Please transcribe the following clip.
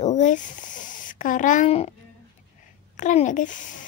Guys, sekarang keren ya guys.